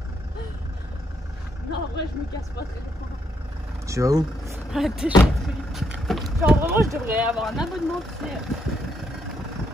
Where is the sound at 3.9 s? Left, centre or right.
Centre.